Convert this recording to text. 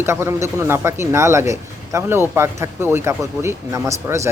কাপড়ের মধ্যে কোনো নাপাকি না লাগে, তাহলে ও পাক থাকবে, ওই কাপড় পরেই নামাজ পড়া যায়।